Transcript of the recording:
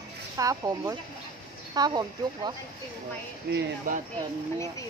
ผ้าผมบ่ ผ้าผมจุกบ่ นี่บาดอันเนื้อ